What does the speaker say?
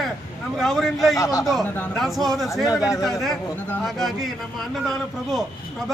ನಮ್ಗೆ ಅವರಿಂದಲೇ ಈ ಒಂದು ದಾಸೋಹದ ಸೇವೆ ನಡೀತಾ ಇದೆ. ಹಾಗಾಗಿ ನಮ್ಮ ಅನ್ನದಾನ ಪ್ರಭು.